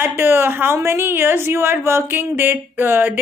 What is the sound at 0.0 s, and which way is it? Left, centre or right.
A woman's voice, right.